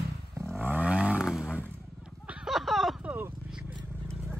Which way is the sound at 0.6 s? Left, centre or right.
Right.